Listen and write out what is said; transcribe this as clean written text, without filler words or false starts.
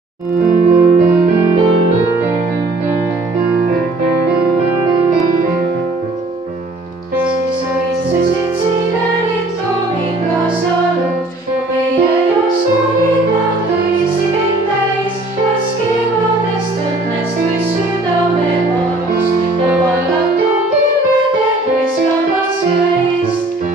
Siis õitsesid sinelid Tominga salud, kui meie jaoks olid nad hõisi kõik täis, kas kevadest õnnest või südamevalust ta vallatu pilvedel hõiskamas käis.